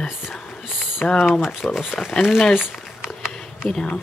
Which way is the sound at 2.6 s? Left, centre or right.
Centre.